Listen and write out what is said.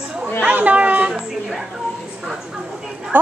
Hi, Nora.